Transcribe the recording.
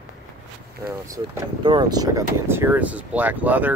Now let's open the door. Let's check out the interior. This is black leather.